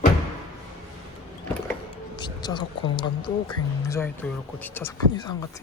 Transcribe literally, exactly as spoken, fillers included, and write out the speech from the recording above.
뒷좌석 공간도 굉장히 또 넓고 뒷좌석 편의사항 같은.